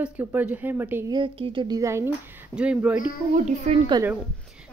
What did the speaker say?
उसके ऊपर जो है मटेरियल की जो डिज़ाइनिंग, जो एम्ब्रॉयडरी हो वो डिफरेंट कलर हो।